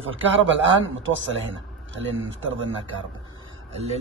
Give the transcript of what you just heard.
الكهرباء الآن متوصلة هنا، خلينا نفترض أنها كهرباء.